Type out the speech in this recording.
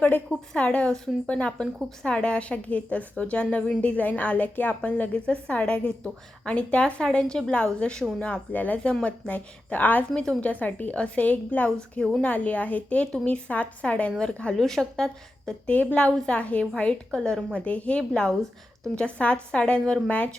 कडे खूप साड्या असून पण आपण खूप साड्या अशा घेत असतो, ज्या नवीन डिझाईन आल्या की आपण लगेचच साड्या घेतो आणि त्या साड्यांचे ब्लाऊज शिवणं आपल्याला जमत नाही. तर आज मी तुमच्यासाठी असे एक ब्लाऊज घेऊन आले आहे, ते तुम्ही 7 साड्यांवर घालू शकतात. तर ते ब्लाऊज आहे व्हाईट कलरमध्ये. हे ब्लाऊज तुमच्या 7 साड्यांवर मॅच.